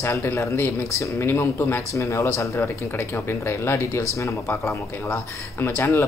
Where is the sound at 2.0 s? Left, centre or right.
Left.